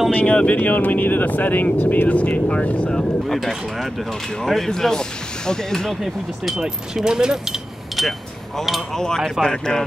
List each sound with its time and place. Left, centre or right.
0.1 s speech: left
0.6 s speech: left
2.0 s speech: left
2.9 s speech: centre
3.3 s speech: centre
4.6 s speech: centre
7.1 s speech: centre
8.0 s a sound: centre
8.9 s speech: centre